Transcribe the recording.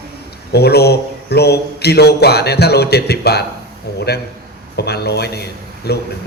โอ้โลกิโลกว่าเนี่ยถ้าโล70 บาทโอ้โหได้ประมาณ100นึงลูกหนึ่ง